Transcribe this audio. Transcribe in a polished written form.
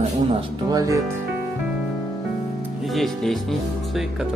У нас туалет. Здесь лестницы, которые